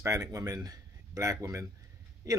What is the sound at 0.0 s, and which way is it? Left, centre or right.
A man's voice, right.